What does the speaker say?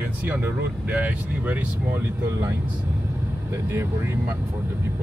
You can see on the road there are actually very small little lines that they have already marked for the people.